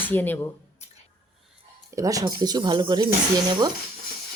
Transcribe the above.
মিশিয়ে নেব। এবার সব কিছু ভালো করে মিশিয়ে নেব।